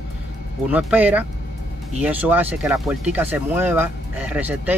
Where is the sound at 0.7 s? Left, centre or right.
Centre.